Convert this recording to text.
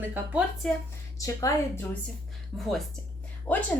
Велика порція чекає друзів в гості. Отже,